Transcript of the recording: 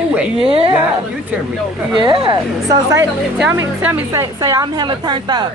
Way. Yeah. You tell me. Yeah. So say, tell me, say I'm hella turned up.